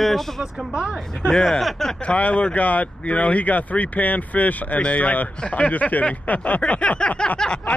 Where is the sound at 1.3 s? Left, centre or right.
Left.